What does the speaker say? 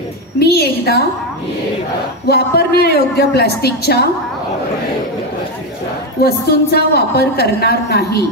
मी एकदा वापरण्यायोग्य प्लास्टिकच्या वस्तूंचा वापर करणार नाही.